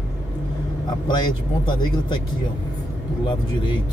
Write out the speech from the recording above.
A praia de Ponta Negra tá aqui, ó, pro lado direito.